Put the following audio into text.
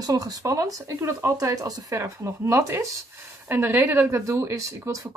Sommigen spannend. Ik doe dat altijd als de verf nog nat is. En de reden dat ik dat doe is, ik wil het